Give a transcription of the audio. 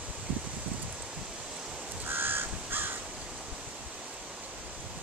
(no speech)